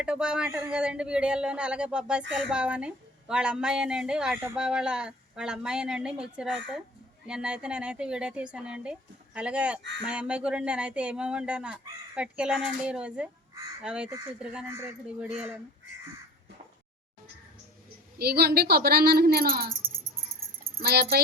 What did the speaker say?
Auto బావ అంటాను కదండి వీడియోలోనే, అలాగే బొబ్బాసికాయల బావ అని వాళ్ళ అమ్మాయేనండి. ఆటో బావ వాళ్ళ అమ్మాయేనండి మిర్చిరావుతో. నిన్నైతే నేనైతే వీడియో తీసానండి. అలాగే మా అమ్మాయి గురించి నేనైతే ఏమేమి వండానో పట్టుకెళ్ళానండి ఈరోజు. అవైతే చూద్దరుగానండి రేపు ఈ వీడియోలోను. ఇగోండి కొబ్బరి అన్నానికి నేను మా అబ్బాయి.